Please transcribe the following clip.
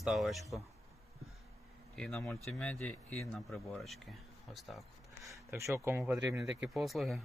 Вставочку. І на мультимедії, і на приборочки. Ось так. Так що, кому потрібні такі послуги,